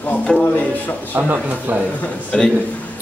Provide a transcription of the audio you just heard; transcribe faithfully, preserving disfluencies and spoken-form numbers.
I'm not gonna play. Ready?